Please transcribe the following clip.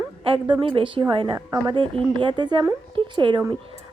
একদমই বেশি হয় না, আমাদের ইন্ডিয়াতে যেমন ঠিক সেইরকমই।